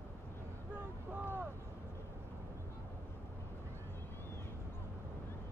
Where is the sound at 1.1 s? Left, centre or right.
Right.